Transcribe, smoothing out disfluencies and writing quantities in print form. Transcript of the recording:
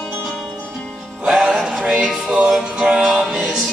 While I pray for a promise.